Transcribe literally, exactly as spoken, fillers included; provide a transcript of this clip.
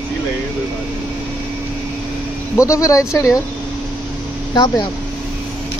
वो तो फिर राइट साइड है, यहाँ पे आप।